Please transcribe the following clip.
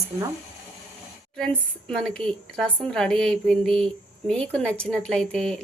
Friends, మనకి రసం ready అయిపోయింది. మీకు నచ్చినట్లయితే.